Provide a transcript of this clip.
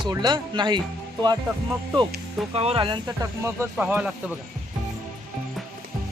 सोडलं नाही. तो हा टकमक टोक, टोकावर आल्यानंतर टकमकच पाहावं लागतं बघा.